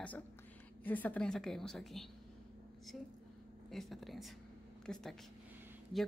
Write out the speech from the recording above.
Es esta trenza que vemos aquí, ¿sí? Esta trenza que está aquí. Yo